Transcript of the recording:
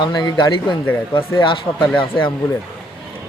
আপনাকে গাড়ি কোন জায়গায়? কাছে হাসপাতালে আছে অ্যাম্বুলেন্স।